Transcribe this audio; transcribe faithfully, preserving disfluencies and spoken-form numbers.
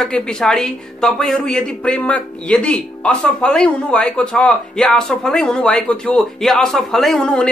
पछाडि तपाईहरू यदि प्रेममा यदि असफलै हुनुभएको छ या असफलै हुनुभएको थियो या असफलै हुनुहुने।